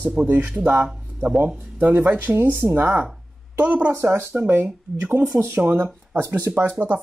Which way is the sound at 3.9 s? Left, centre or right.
Right.